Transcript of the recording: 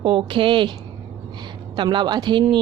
โอเค สำหรับอาทิตย์นี้